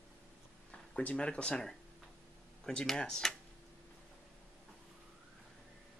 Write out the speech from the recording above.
Quincy Medical Center, Quincy, Mass.